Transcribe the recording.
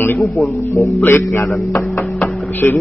Niku pun komplit ngaten. Tegese.